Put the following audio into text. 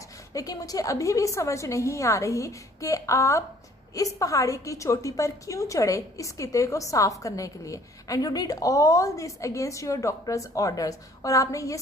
लेकिन मुझे अभी भी समझ नहीं आ रही कि आप इस पहाड़ी की चोटी पर क्यों चढ़े इस क़िते को साफ करने के लिए। And you did all this against your doctor's orders. और आपने ये